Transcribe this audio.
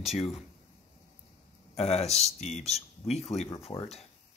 To Steve's weekly report.